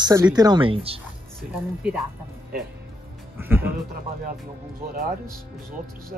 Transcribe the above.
Literalmente. Sim. Como um pirata mesmo. É. Então eu trabalhava em alguns horários, os outros.